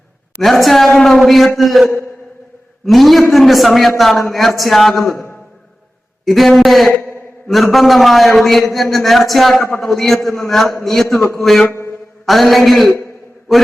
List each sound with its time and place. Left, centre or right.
0.4 s a man's voice: centre
5.0 s a sound: left
6.2 s a man's voice: centre